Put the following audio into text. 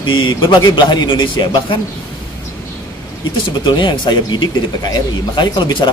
Di berbagai belahan Indonesia. Bahkan itu sebetulnya yang saya bidik dari PKRI. Makanya kalau bicara